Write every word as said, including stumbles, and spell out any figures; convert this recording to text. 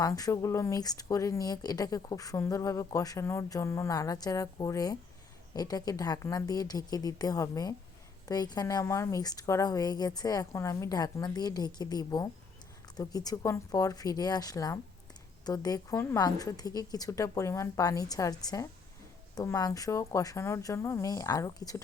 মাংসগুলো মিক্সড করে নিয়ে এটাকে খুব সুন্দরভাবে কষানোর জন্য নাড়াচাড়া করে এটাকে ঢাকনা দিয়ে ঢেকে দিতে হবে। তো এখানে আমার মিক্সড করা হয়ে গেছে, এখন আমি ঢাকনা দিয়ে ঢেকে দিব। তো কিছুক্ষণ পর ফিরে আসলাম। তো দেখুন মাংস থেকে কিছুটা পরিমাণ পানি ছাড়ছে। তো মাংস কষানোর জন্য আমি আরও কিছুটা।